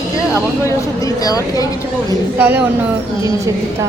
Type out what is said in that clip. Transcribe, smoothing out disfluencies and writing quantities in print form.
আমাকে ওই ওষুধ দিয়েছে, আবার খেয়ে কিছু কমিনি। তাহলে অন্য জিনিসের দিতে।